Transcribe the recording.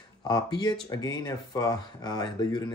pH, again, if the urine